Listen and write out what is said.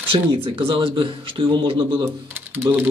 Пшеницы. Казалось бы, что его можно было бы.